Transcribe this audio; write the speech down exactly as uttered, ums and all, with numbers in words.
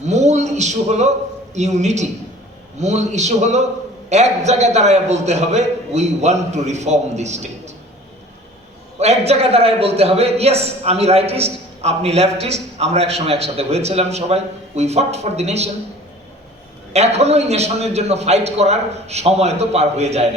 মূল ইস্যু হলো ইউনিটি। মূল ইস্যু হলো এক জায়গায় দাঁড়ায় বলতে হবে, "We want to reform the state." এক জায়গায় দাঁড়ায় বলতে হবে, ইয়েস, আমি রাইটিস্ট, আপনি লেফটিস্ট, আমরা একসময় একসাথে হয়েছিলাম সবাই, we fought for the nation. এখনো এই নেশনের জন্য ফাইট করার সময় তো পার হয়ে যায় না।